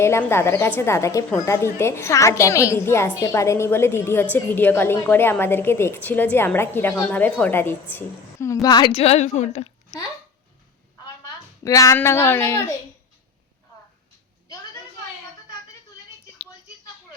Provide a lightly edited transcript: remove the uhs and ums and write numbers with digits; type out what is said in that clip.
এলাম দাদার কাছে দাদাকে ফোঁটা দিতে। আর দেখো দিদি আসতে পারেনি বলে দিদি হচ্ছে ভিডিও কলিং করে আমাদেরকে দেখছিল যে আমরা কীরকমভাবে ফোঁটা দিচ্ছি। ভার্চুয়াল ফোঁটা রান্নাঘরে।